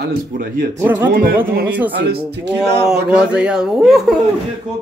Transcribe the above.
Alles, Bruder, hier. Bruder, warte mal, was hast du? Alles, Tequila, Boah, Bacardi. Ja. Hier, Bruder, hier, guck.